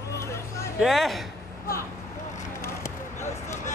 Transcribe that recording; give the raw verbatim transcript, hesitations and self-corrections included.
Yeah.